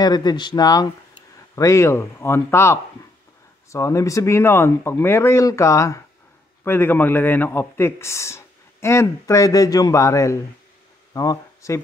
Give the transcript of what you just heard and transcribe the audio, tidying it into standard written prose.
Heritage ng rail on top. So, ano ibig sabihin nun? Pag may rail ka, pwede ka maglagay ng optics. And threaded yung barrel. No? Safe.